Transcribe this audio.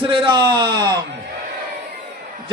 Shriram.